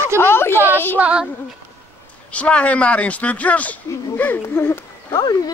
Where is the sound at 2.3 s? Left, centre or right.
Centre.